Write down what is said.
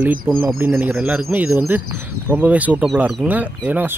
Lead பண்ணணும் அப்படின்னு நினைக்கிற எல்லாருக்குமே இது வந்து ரொம்பவே சூட்டபுளாக இருக்குங்க. ஏன்னா